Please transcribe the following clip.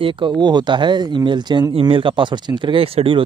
वो होता है ईमेल का पासवर्ड चेंज करके एक शेड्यूल।